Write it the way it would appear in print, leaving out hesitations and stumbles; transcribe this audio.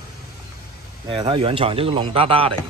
哎，它原厂这个窿大大的。